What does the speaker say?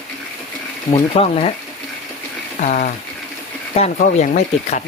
หมุนคล่องนะฮะ ก้านข้อเหวี่ยงไม่ติดขัด